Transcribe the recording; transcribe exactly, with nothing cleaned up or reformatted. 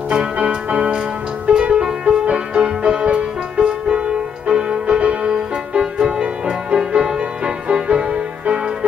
(no speech)